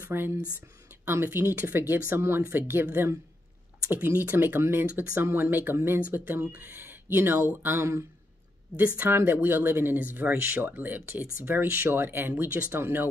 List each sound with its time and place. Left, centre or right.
0.0 s speech: right
8.7 s speech: right